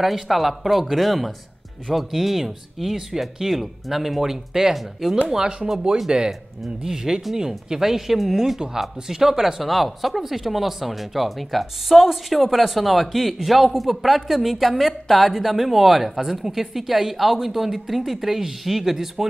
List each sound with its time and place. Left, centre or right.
0.0 s speech: centre